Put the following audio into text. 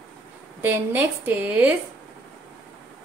Then next is